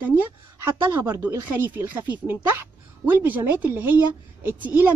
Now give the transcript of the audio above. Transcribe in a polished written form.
تانية حاطه لها برضو الخريفي الخفيف من تحت والبيجامات اللي هي التقيله.